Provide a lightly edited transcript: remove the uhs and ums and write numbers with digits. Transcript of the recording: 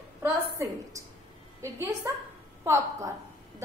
Processing it. It gives the popcorn.